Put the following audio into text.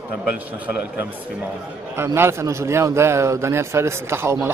تنبلش نخلق ال chemistry معهم. بنعرف انه جوليان ودانيال فارس التحقوا.